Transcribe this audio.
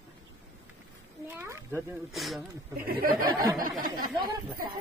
जति।